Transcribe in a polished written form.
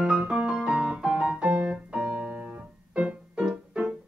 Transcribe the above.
(no speech)